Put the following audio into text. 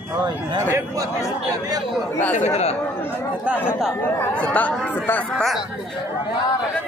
ᱥᱮᱛᱟᱜ, ᱥᱮᱛᱟᱜ, ᱥᱮᱛᱟᱜ, ᱥᱮᱛᱟᱜ᱾